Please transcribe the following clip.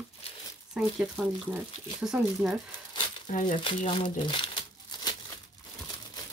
5,99, 79. Ah, il y a plusieurs modèles.